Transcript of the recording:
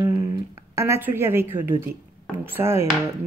Un atelier avec 2D. Donc ça,